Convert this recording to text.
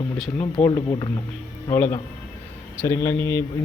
முடிச்சிடணும், போல்டு போட்டுடணும், அவ்வளோதான். சரிங்களா? நீங்கள்.